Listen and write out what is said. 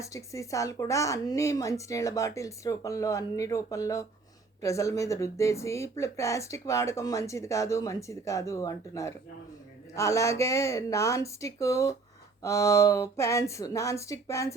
Plastic సీసాలు కూడా అన్నీ మంచినీళ్ళ బాటిల్స్ రూపంలో, అన్ని రూపంలో ప్రజల మీద రుద్దేసి ఇప్పుడు ప్లాస్టిక్ వాడకం మంచిది కాదు, మంచిది కాదు అంటున్నారు. అలాగే non stick pans.